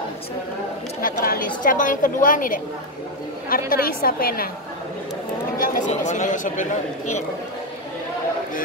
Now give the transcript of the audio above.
Lateralis. Cabang yang kedua nih, Dek. Arteri saphena. Panjang dari sini. Ini.